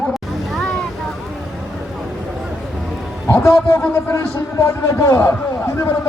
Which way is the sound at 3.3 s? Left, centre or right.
Left.